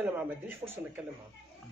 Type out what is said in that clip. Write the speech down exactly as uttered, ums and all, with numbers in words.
معاه، ما ادانيش فرصة ان اتكلم معاه.